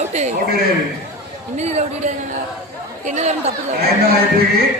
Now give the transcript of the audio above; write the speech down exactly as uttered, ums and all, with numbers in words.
Out. Out கிடையாது. என்னது இது அவுட்டு கிடையாது? என்ன தப்பு? டைம் தான் ஆயிட்டு இருக்கு.